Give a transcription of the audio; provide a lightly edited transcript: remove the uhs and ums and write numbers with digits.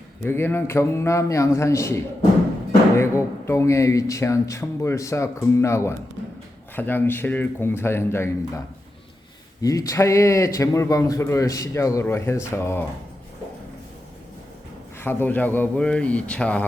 여기는 경남 양산시 매곡동에 위치한 천불사 극락원 화장실 공사 현장입니다. 1차의 재물방수를 시작으로 해서 하도 작업을 2차.